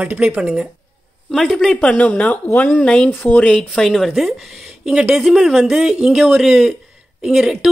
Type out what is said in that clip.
Multiply பண்ணுங்கள். Multiply பண்ணோம்னா 19485னு வருது. இங்கே டெசிமல் வந்து இங்கே 2.